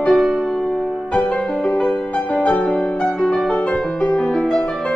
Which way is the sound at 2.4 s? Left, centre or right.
Left.